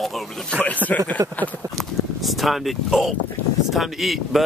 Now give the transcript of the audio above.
All over the place. It's time to eat, bud.